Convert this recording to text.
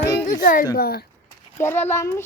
Galiba. Yaralanmış.